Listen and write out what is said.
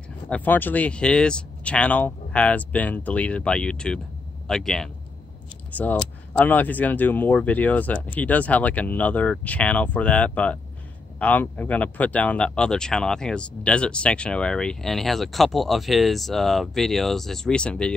Unfortunately, his channel has been deleted by YouTube again. So I don't know if he's gonna do more videos. He does have like another channel for that, but I'm gonna put down that other channel. I think it's Desert Sanctuary, and he has a couple of his videos, his recent videos.